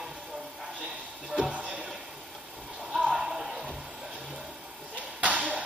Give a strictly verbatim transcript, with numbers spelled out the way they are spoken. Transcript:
Six.